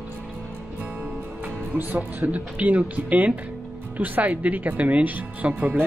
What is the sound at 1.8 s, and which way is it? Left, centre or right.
Speech, right.